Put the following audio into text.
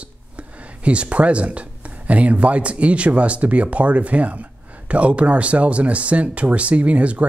He's present, and he invites each of us to be a part of him, to open ourselves in assent to receiving his grace.